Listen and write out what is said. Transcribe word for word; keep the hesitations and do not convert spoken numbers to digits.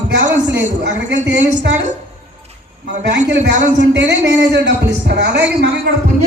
Balance లేదు, అక్కడికి వెళ్తే ఏమి ఇస్తాడు? మన బ్యాంకులో బ్యాలెన్స్ ఉంటేనే మేనేజర్ డబ్బులు ఇస్తాడు. అలాగే మనం కూడా పుణ్యం.